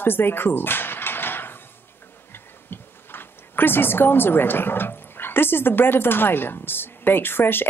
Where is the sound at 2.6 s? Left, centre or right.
Left.